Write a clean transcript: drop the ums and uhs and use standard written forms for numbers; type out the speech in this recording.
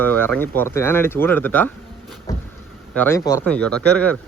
ഇറങ്ങി പുറത്ത്, ഞാനടി ചൂടെടുത്തിട്ടാ ഇറങ്ങി പുറത്ത് നിൽക്കും കേട്ടോ. കയറി കയറി.